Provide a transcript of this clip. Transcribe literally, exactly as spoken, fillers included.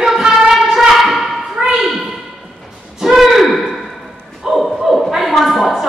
Your car around the track. Three, two, oh, oh, only one spot.